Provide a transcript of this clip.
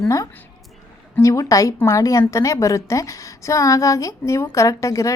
ನೀವು ಟೈಪ್ ಮಾಡಿ ಅಂತಲೇ ಬರುತ್ತೆ. ಸೊ ಹಾಗಾಗಿ ನೀವು ಕರೆಕ್ಟಾಗಿರೋ.